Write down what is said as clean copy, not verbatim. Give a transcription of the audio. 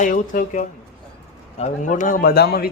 એવું થયું કહેવાય ને. હવે ઊંઘો બધામાં.